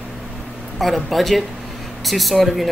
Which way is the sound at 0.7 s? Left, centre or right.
Centre.